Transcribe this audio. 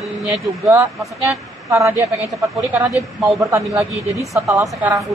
Juga, maksudnya karena dia pengen cepat pulih, karena dia mau bertanding lagi. Jadi setelah sekarang.